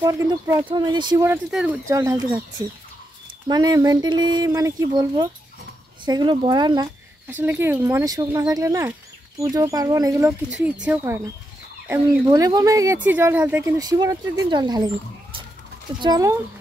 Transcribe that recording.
পর কিন্তু প্রথম এই যে শিবরাত্রিতে জল ঢালতে যাচ্ছি, মানে মেন্টালি মানে কি বলবো সেগুলো বলার না। আসলে কি মনে শোক না থাকলে না পুজো পার্বণ এগুলো কিছু ইচ্ছেও করে না। বলে বমে গেছি জল ঢালতে, কিন্তু শিবরাত্রির দিন জল ঢালিনি। তো চলো।